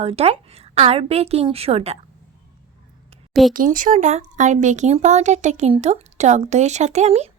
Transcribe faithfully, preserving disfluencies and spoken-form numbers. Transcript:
Powder আর baking soda. Baking soda আর baking পাউডারটা কিন্তু টক দইয়ের সাথে আমি।